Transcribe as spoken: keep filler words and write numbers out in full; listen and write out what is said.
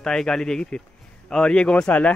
ताई गाली देगी फिर। और ये गौशाला।